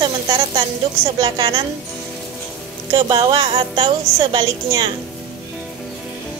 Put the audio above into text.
Sementara tanduk sebelah kanan ke bawah atau sebaliknya.